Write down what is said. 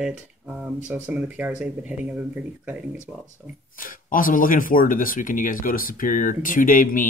So some of the PRs they've been hitting have been pretty exciting as well. So awesome. I'm looking forward to this weekend. You guys go to Superior 2-day meet.